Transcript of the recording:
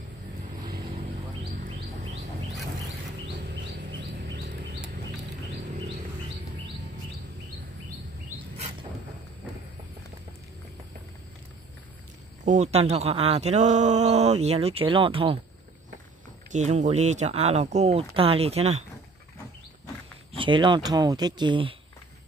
Cô tan thọ à thế đó vì lúc chế lo thôi chỉ trong của li cho à là cô ta li thế nào chế lo thôi thế chị.